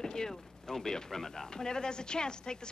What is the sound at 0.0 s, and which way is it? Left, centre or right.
Speech, centre.